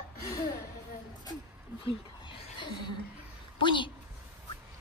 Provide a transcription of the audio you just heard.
Бонни.